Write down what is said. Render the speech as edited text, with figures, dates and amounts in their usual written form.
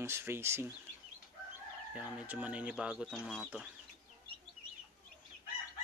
Spacing. Kaya medyo maninibago tong mga to.